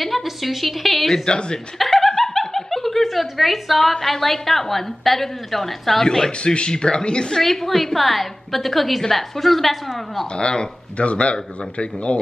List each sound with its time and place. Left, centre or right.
0.0 s a woman's voice: centre
1.1 s a woman's voice: centre
1.8 s snicker: centre
3.9 s a woman's voice: centre
6.4 s speech: left
7.3 s a woman's voice: centre
10.3 s speech: left